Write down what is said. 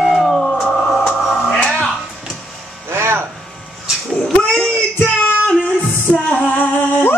Yeah! Yeah! Way down inside.